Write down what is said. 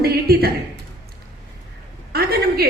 ಇಟ್ಟಿದ್ದಾರೆ. ಆಗ ನಮಗೆ.